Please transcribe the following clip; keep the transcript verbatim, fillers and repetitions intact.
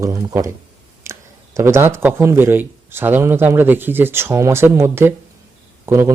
গ্রহণ করে। তবে দাঁত কখন বেরোয়? সাধারণত আমরা দেখি যে ছ মাসের মধ্যে কোনো কোনো।